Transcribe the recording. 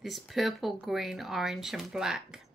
This purple, green, orange and black.